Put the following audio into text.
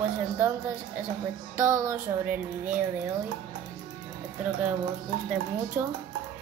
Pues entonces eso fue todo sobre el video de hoy. Espero que os guste mucho.